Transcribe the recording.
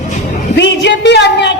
BJP अन्याय।